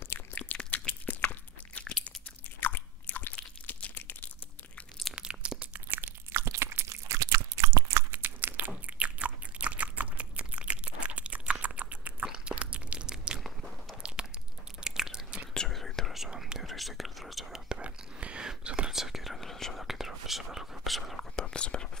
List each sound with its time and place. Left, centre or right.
0.4 s chewing: left
2.6 s crunch: left
5.1 s crunch: centre
5.9 s crunch: right
6.4 s crunch: right
8.1 s biting: right
11.6 s chewing: right
12.3 s crunch: centre
14.0 s a sound: centre
14.8 s chewing: centre
15.7 s whispering: centre
17.6 s whispering: centre
18.9 s whispering: centre
21.4 s whispering: centre